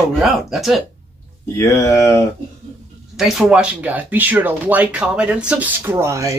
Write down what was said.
We're out. That's it. Yeah. Thanks for watching, guys. Be sure to like, comment, and subscribe.